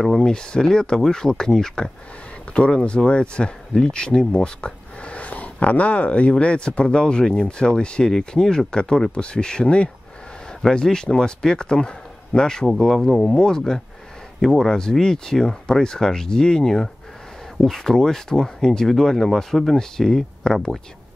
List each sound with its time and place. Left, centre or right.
0.2 s speech: centre
2.5 s speech: left